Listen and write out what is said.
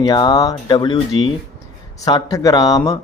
50 WG 60 gram.